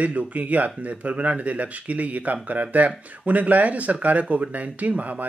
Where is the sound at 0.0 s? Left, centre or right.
Right.